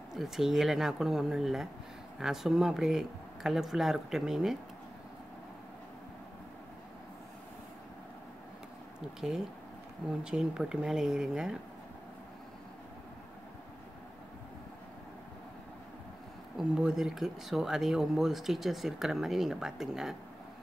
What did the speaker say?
இது செய்யலைன்னா கூட ஒன்றும் இல்லை, நான் சும்மா அப்படியே கலர்ஃபுல்லாக இருக்கட்டுமேனு. ஓகே, 3 செயின் போட்டு மேலே ஏறுங்க. 9 இருக்குது. ஸோ அதே 9 ஸ்டிச்சஸ் இருக்கிற மாதிரி நீங்கள் பார்த்துங்க.